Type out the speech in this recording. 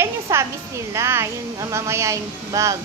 Yan yung sabis nila, yung mamaya yung bag.